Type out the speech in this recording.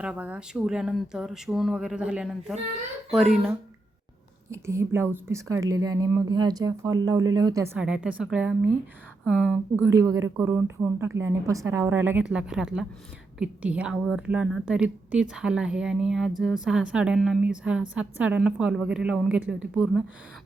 बघा, शिवल्यानंतर, शिवून वगैरे झाल्यानंतर परीनं इथे हे ब्लाऊज पीस काढलेले आणि मग ह्या ज्या फॉल लावलेल्या होत्या साड्या, त्या सगळ्या मी घडी वगैरे करून ठेवून टाकल्या आणि पसारा आवरायला घेतला घरातला. कितीही आवरला ना तरी तेच हाल आहे. आणि आज 6 साड्यांना मी 6-7 साड्यांना फॉल वगैरे लावून घेतले होते पूर्ण.